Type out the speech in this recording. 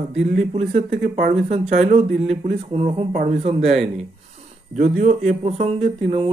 দিল্লি পুলিশের থেকে পারমিশন চাইলেও দিল্লি পুলিশ কোনো রকম পারমিশন দেয়নি। যদিও এ প্রসঙ্গে তৃণমূল।